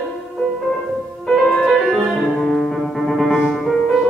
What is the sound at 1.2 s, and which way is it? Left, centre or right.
Music, centre.